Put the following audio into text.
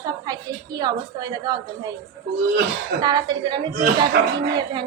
সব ফাইটে কি অবস্থা, ওই জায়গায় অজ্ঞান হয়ে গেছে। তাড়াতাড়ি করে আমি দুইটা রুগী নিয়ে ভ্যান।